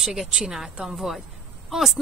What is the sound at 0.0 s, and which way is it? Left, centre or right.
Speech, centre.